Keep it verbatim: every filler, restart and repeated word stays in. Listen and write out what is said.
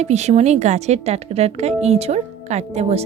পিসিমণি গাছের টাটকা টাটকা এঁচোড় কাটতে বসে।